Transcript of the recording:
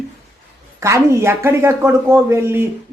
కానీ ఎక్కడికెక్కడికో వెళ్ళి.